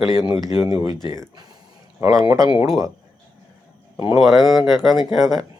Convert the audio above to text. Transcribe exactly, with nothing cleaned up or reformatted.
കളിയൊന്നും ഇല്ലയോ എന്ന് ചോദിച്ചത്. അവൾ അങ്ങോട്ടങ്ങ് ഓടുക, നമ്മൾ പറയുന്നതൊന്നും കേൾക്കാൻ നിൽക്കാതെ.